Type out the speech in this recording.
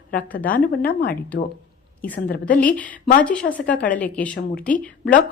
ರಕ್ತದಾನವನ್ನ ಮಾಡಿದ್ರು. ಈ ಸಂದರ್ಭದಲ್ಲಿ ಮಾಜಿ ಶಾಸಕ ಕಳಲೆ ಕೇಶವಮೂರ್ತಿ, ಬ್ಲಾಕ್.